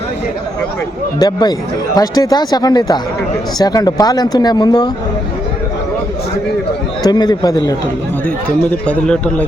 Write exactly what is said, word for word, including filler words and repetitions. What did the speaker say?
డెబ్బై. ఫస్ట్ ఈత, సెకండ్ ఈత? సెకండ్. పాలు ఎంత ఉన్నాయి ముందు? తొమ్మిది పది లీటర్లు. అది తొమ్మిది పది లీటర్లు.